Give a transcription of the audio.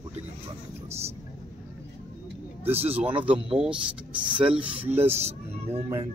Putting in front of us. This is one of the most selfless moments.